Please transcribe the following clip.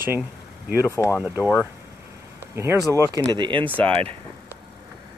Beautiful on the door. And here's a look into the inside.